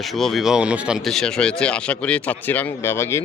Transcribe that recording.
শুভ বিবাহ অনুষ্ঠানটি শেষ হয়েছে। আশা করি চাচ্চিরাং বেবাগিন।